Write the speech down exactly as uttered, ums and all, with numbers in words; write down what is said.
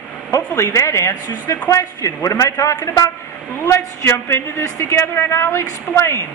Hopefully that answers the question. What am I talking about? Let's jump into this together and I'll explain.